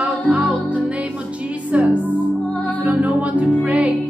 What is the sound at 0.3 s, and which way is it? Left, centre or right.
Music, centre.